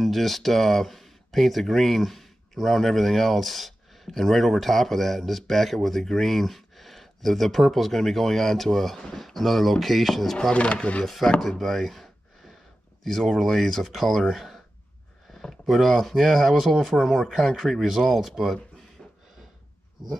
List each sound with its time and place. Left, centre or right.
0.0 s speech: centre
10.5 s speech: left
11.4 s a sound: centre
13.0 s speech: centre